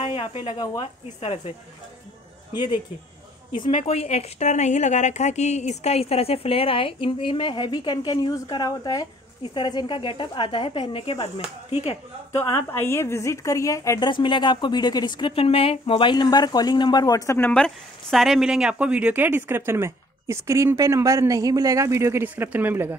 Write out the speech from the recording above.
है यहाँ पे लगा हुआ इस तरह से। ये देखिए, इसमें कोई एक्स्ट्रा नहीं लगा रखा कि इसका इस तरह से फ्लेयर आए। इनमें heavy can can use करा होता है, इस तरह से इनका गेटअप आता है पहनने के बाद में, ठीक है। तो आप आइए, विजिट करिए, एड्रेस मिलेगा आपको वीडियो के डिस्क्रिप्शन में, mobile number, calling number, WhatsApp number सारे मिलेंगे आपको वीडियो के डिस्क्रिप्शन में। स्क्रीन पे नंबर नहीं मिलेगा, वीडियो के डिस्क्रिप्शन में मिलेगा।